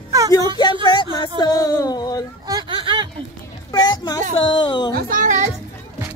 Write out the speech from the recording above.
You can break my soul. Break my soul. That's all right.